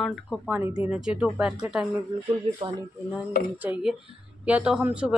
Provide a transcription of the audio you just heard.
को पानी देना चाहिए। दोपहर के टाइम में बिल्कुल भी पानी देना नहीं चाहिए। या तो हम सुबह।